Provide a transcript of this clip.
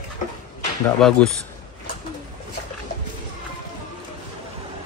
Nggak bagus.